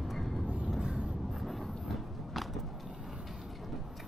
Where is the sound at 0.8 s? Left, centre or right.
Right.